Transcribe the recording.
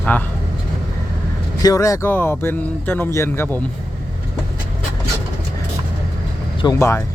อ่ะ เที่ยวแรกก็เป็นเจ้านมเย็นครับผม ช่วงบ่าย